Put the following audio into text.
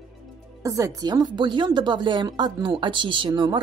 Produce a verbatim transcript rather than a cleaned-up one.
Затем в бульон добавляем одну очищенную морковь.